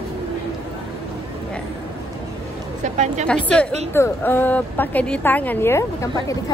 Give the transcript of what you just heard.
Ya. Sepanjang Kasut untuk pakai di tangan ya, bukan pakai di.